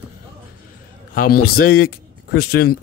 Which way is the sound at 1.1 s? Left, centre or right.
Left.